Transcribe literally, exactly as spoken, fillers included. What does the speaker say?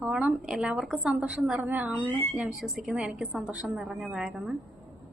ഓണം എല്ലാവർക്കും സന്തോഷം നിറഞ്ഞതാണെന്ന് ഞാൻ വിശ്വസിക്കുന്നു. എനിക്ക് സന്തോഷം നിറഞ്ഞതായിരുന്നു.